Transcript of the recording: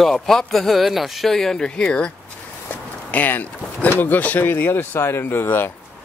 So I'll pop the hood and I'll show you under here, and then we'll go show you the other side under the